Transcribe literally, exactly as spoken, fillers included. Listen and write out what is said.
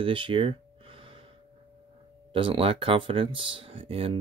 This year. Doesn't lack confidence, and